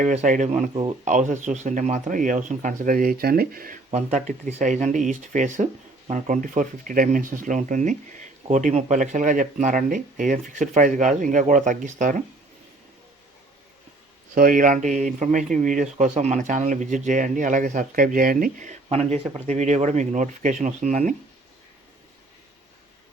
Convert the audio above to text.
Side మనకు houses చూస్తుంటే మాత్రం ఈ హౌస్ని కన్సిడర్ చేయొచ్చండి. 133 సైజ్ అండి. ఈస్ట్ ఫేస్ మనకు 2450 డైమెన్షన్స్లో ఉంటుంది. 1,30 లక్షలుగా చెప్తున్నారండి. ఇదేం ఫిక్స్డ్ ప్రైస్ కాదు, ఇంకా కూడా తగ్గిస్తారు. సో ఇలాంటి ఇన్ఫర్మేషన్ వీడియోస్ కోసం మన ఛానల్ని విజిట్ చేయండి, అలాగే సబ్స్క్రైబ్ చేయండి. మనం చేసే ప్రతి వీడియో కూడా మీకు నోటిఫికేషన్ వస్తుందండి.